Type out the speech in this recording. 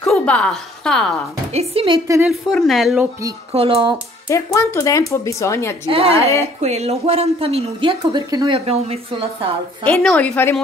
Cuba! Ah. E si mette nel fornello piccolo. Per quanto tempo bisogna girare? Quello, 40 minuti. Ecco perché noi abbiamo messo la salsa. E noi vi faremo